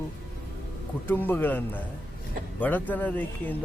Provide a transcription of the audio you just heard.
ಕುಟುಂಬಗಳನ್ನು ಬಡತನ ರೇಖೆಯಿಂದ.